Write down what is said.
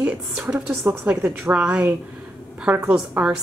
It sort of just looks like the dry particles are